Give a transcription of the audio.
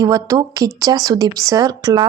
ಇವತ್ತು ಕಿಚ್ಚ ಸುದೀಪ್ ಸರ್.